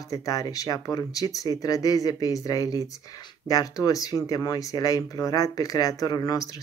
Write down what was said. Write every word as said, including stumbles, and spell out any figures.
Tare și a poruncit să-i trădeze pe izraeliți. Dar tu, o Sfinte Moise, l-ai implorat pe Creatorul nostru.